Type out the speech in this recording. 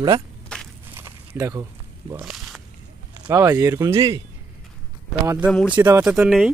আমরা দেখো বাবা জি এরকম জি, তো আমাদের তো মুর্শিদাবাদে তো নেই।